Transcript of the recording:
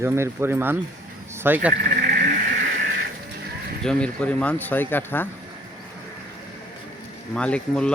জমির পরিমাণ 6 কাঠা। জমির পরিমাণ 6 কাঠা। মালিক মূল্য।